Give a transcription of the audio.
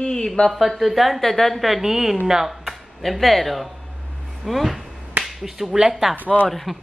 Sì, mi ha fatto tanta tanta ninna. È vero? Mm? Questo culetto fuori.